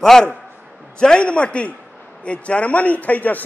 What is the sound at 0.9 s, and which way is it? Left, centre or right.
A man's voice, centre.